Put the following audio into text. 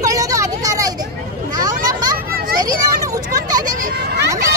ಕೊಳ್ಳೋದು ಅಧಿಕಾರ ಇದೆ. ನಾವು ನಮ್ಮ ಶರೀರವನ್ನು ಮುಚ್ಕೊಂತಾ ಇದ್ದೇವೆ. ನಮಗೆ.